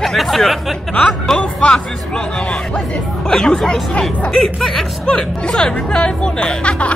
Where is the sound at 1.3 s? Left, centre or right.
Left.